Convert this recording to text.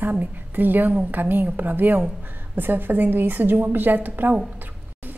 Sabe? Trilhando um caminho para o avião, você vai fazendo isso de um objeto para outro.